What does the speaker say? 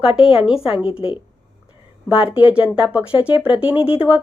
कोकाटे यांनी सांगितले. भारतीय जनता पक्षाचे प्रतिनिधित्व.